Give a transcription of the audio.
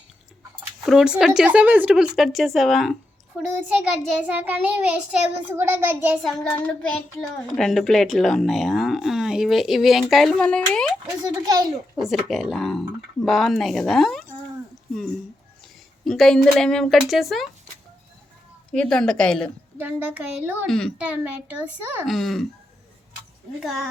Fruits cut చేసావా, vegetables cut చేసావా? ఫ్రూట్సే cut చేసా, కానీ వెజిటేబుల్స్ కూడా కట్ చేసాం. రెండు ప్లేట్లు ఉన్నాయి. రెండు ప్లేట్లో ఉన్నాయా? ఇవి ఏం కాయలు మనవి? ఉసిరికాయలు. ఉసిరికాయలా? బాగున్నాయి కదా. ఇంకా ఇందులో ఏమేమి కట్ చేసాం? ఇవి దొండకాయలు. దొండకాయలు, టమాటోస్. ఇంకా.